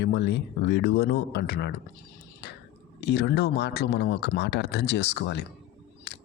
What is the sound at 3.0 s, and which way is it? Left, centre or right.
Speech, left.